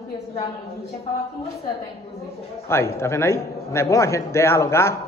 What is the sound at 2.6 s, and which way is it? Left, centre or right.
A man's voice, centre.